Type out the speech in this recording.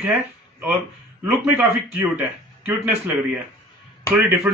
है और लुक में काफी क्यूट है, क्यूटनेस लग रही है, थोड़ी डिफरेंट।